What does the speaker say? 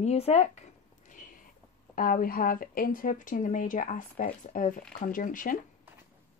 Music. We have interpreting the major aspects of conjunction.